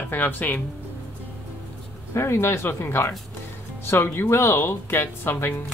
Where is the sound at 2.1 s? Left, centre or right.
Left.